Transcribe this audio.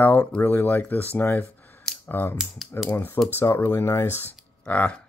Out. Really like this knife. That one flips out really nice.